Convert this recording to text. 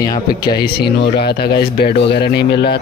यहाँ पे क्या ही सीन हो रहा था गाइस, बेड वगैरह नहीं मिल रहा।